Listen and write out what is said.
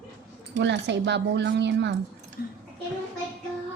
Wala, sa ibabaw lang yan, ma'am.